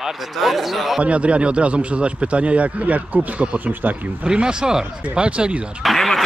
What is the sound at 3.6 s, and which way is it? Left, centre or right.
Speech, right.